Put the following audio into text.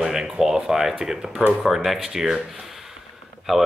Then qualify to get the pro card next year. However,